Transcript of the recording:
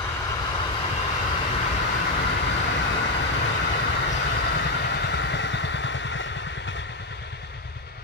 (no speech)